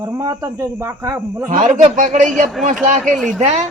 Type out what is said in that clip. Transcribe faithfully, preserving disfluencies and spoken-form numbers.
ઘરમાં હતા ને તો બાકા મલક. હારું કે પકડાઈ ગયા, પાંચ લાખે લીધા.